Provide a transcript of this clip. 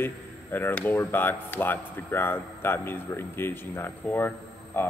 And our lower back flat to the ground. That means we're engaging that core.